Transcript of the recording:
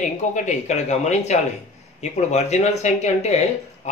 ఇంకొకటి ఇక్కడ గమనించాలి, ఇప్పుడు ఒరిజినల్ సంఖ్య అంటే.